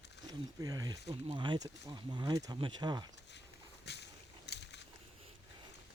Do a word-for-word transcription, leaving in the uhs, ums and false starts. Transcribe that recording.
ต้นเปียต้นไม้ป่าไม้ธรรมชาติ